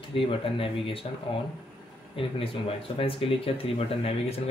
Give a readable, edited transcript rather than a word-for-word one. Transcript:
Three button navigation on Infinix mobile. So friends, इसके लिए क्या three button navigation.